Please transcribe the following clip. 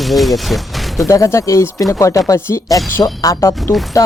হয়ে গেছে। তো দেখা যাক এই স্পিনে কয়টা পাইছি, 178টা।